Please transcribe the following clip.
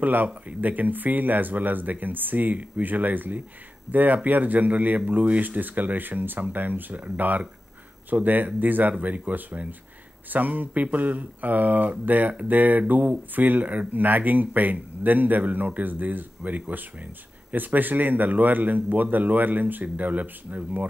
They can feel as well as they can see visualizely. They appear generally a bluish discoloration, sometimes dark. So these are varicose veins. Some people, they do feel nagging pain, then they will notice these varicose veins. Especially in the lower limbs, both the lower limbs it develops more.